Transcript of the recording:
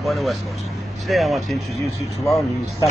Bueno Westcoast. Today I want to introduce you to our new